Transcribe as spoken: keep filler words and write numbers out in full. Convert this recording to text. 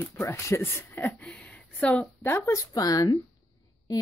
Brushes. So that was fun.